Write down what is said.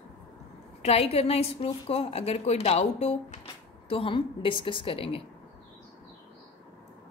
Try करना इस proof को, अगर कोई डाउट हो तो हम डिस्कस करेंगे।